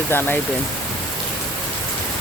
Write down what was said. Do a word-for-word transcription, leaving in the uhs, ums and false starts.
জানাইবেন।